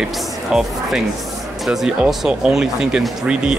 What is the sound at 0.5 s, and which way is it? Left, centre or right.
Speech, centre.